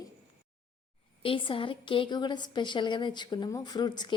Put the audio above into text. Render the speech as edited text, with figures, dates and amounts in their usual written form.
ఈసారి కేక్ కూడా స్పెషల్గా తెచ్చుకున్నాము, ఫ్రూట్స్ కేక్.